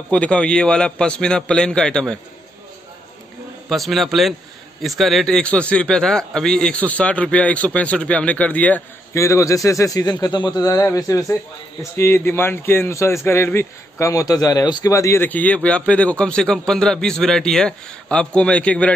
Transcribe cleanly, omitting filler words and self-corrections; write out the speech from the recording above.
आपको दिखाऊं, ये वाला पश्मीना प्लेन का आइटम है, पश्मीना प्लेन। इसका रेट 180 रुपया था, अभी 160 रुपया, 165 रुपया हमने कर दिया है। क्योंकि देखो जैसे जैसे सीजन खत्म होता जा रहा है वैसे वैसे इसकी डिमांड के अनुसार इसका रेट भी कम होता जा रहा है। उसके बाद ये देखिए, ये यहाँ पे देखो कम से कम 15-20 वैरायटी है। आपको मैं एक एक वैरायटी।